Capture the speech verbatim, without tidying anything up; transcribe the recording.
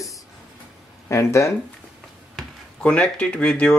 And then connect it with your